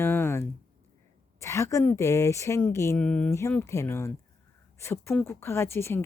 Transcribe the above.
작은데 생긴 형태는 서풍국화 같이 생겼.